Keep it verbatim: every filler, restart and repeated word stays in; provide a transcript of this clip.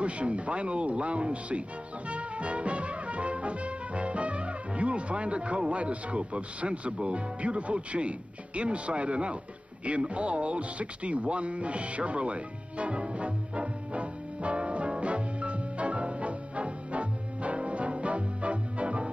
Cushioned vinyl lounge seats. You'll find a kaleidoscope of sensible, beautiful change, inside and out, in all sixty-one Chevrolet.